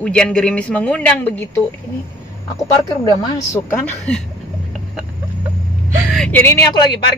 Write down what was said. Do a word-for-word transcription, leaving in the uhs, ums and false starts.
Hujan gerimis mengundang begitu. Ini aku parkir udah masuk kan. Jadi ini aku lagi parkir.